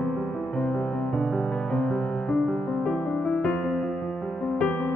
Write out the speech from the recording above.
(no speech)